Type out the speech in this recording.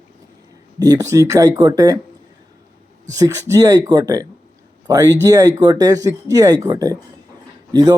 Deep seek ആയിക്കോട്ടെ, 6G ആയിക്കോട്ടെ, 5G ആയിക്കോട്ടെ, 6G ആയിക്കോട്ടെ. ഇതൊക്കെ.